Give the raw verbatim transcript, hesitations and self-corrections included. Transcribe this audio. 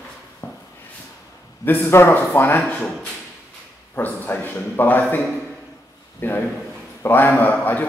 This is very much a financial presentation, but I think, you know, but I am a, I do.